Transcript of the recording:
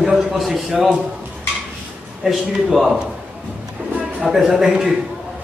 Jorge Conceição é espiritual. Apesar da gente